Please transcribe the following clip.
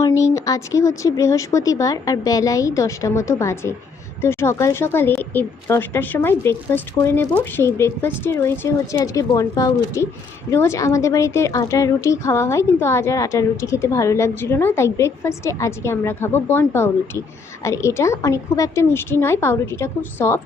Morning. আজকে হচ্ছে বৃহস্পতিবার আর বেলায় 10টা মতো বাজে। তো সকাল সকালে এই 10টার সময় ব্রেকফাস্ট করে নেব। সেই ব্রেকফাস্টে রয়েছে হচ্ছে আজকে বন পাউরুটি। রোজ আমাদের বাড়িতে আটার রুটি খাওয়া হয়, কিন্তু আজ আর আটার রুটি খেতে ভালো লাগছিল না, তাই ব্রেকফাস্টে আজকে আমরা খাবো বন পাউরুটি। আর এটা অনেক খুব একটা মিষ্টি নয়, পাউরুটিটা খুব সফট।